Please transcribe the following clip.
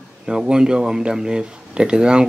Na ugonjwa wa muda mrefu. Tatizo langu.